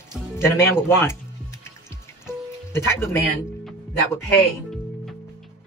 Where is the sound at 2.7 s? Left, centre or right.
Centre.